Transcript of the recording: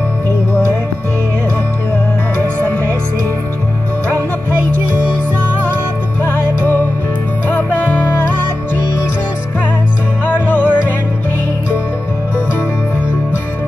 He would give to us a message from the pages of the Bible about Jesus Christ, our Lord and King.